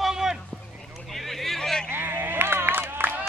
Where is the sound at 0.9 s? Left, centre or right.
Centre.